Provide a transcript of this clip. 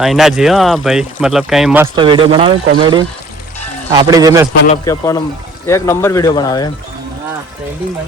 અહીંના જે હા ભાઈ, મતલબ કે અહીં મસ્ત વિડીયો બનાવે, કોમેડી આપણી જેમ જ, મતલબ કે પણ એક નંબર વિડીયો બનાવે એમ. હા, ટ્રેન્ડિંગ.